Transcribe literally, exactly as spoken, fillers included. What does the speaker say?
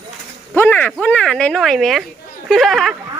พุ่นน่ะพุ่นน่ะหน่อยๆแหม